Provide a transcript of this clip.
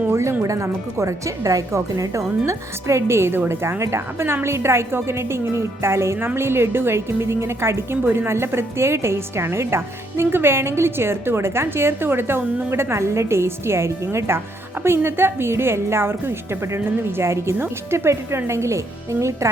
മുകളിലും കൂടെ നമുക്ക് കുറച്ച് ഡ്രൈ കോക്കനട്ട് ഒന്ന് സ്പ്രെഡ് ചെയ്ത് കൊടുക്കാം കേട്ടോ. അപ്പോൾ നമ്മൾ ഈ ഡ്രൈ കോക്കനട്ട് ഇങ്ങനെ ഇട്ടാലേ നമ്മൾ ഈ ലഡു കഴിക്കുമ്പോൾ ഇതിങ്ങനെ കടിക്കുമ്പോൾ ഒരു നല്ല പ്രത്യേക ടേസ്റ്റാണ് കേട്ടോ. നിങ്ങൾക്ക് വേണമെങ്കിൽ ചേർത്ത് കൊടുക്കാം. ചേർത്ത് കൊടുത്താൽ ഒന്നും കൂടെ നല്ല ടേസ്റ്റി ആയിരിക്കും കേട്ടോ. അപ്പോൾ ഇന്നത്തെ വീഡിയോ എല്ലാവർക്കും ഇഷ്ടപ്പെട്ടിട്ടുണ്ടെന്ന് വിചാരിക്കുന്നു. ഇഷ്ടപ്പെട്ടിട്ടുണ്ടെങ്കിലേ നിങ്ങൾ ട്രൈ